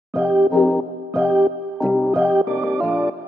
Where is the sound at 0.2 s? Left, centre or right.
Centre.